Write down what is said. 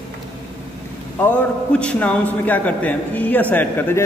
और कुछ नाउन्स में क्या करते हैं, ES add करते हैं।